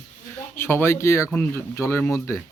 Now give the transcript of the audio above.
সবাই কি এখন জলের মধ্যে?